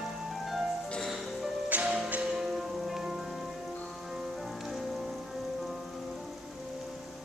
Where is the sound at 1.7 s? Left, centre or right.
Right.